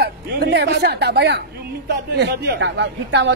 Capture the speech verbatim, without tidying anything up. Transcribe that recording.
Kedai besar tak bayar. You minta duit dia. Tak, kita.